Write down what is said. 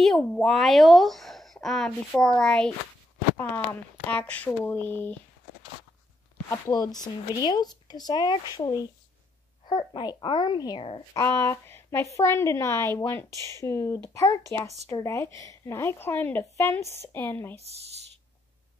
A while before I actually upload some videos because I actually hurt my arm here. My friend and I went to the park yesterday and I climbed a fence and my